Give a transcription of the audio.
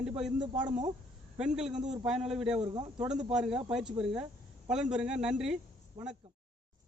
கண்டிப்பாக இந்த பாடமும் பெண்களுக்கு வந்து ஒரு பயனுள்ள வீடியோவாக இருக்கும். தொடர்ந்து பாருங்கள், பயிற்சி பெறுங்க, பலன் பெறுங்க. நன்றி, வணக்கம்.